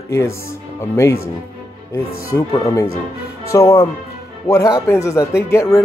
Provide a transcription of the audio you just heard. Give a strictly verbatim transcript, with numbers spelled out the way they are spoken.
Is amazing. It's super amazing. So um, what happens is that they get rid